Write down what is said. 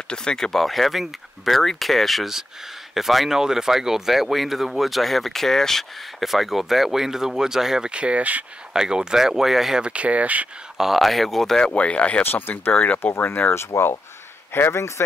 To think about having buried caches. If I know that if I go that way into the woods, I have a cache. If I go that way into the woods, I have a cache. I go that way, I have a cache. I go that way, I have something buried up over in there as well. Having